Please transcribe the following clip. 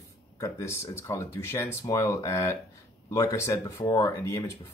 Got this, it's called a Duchenne smile. Like I said before in the image before.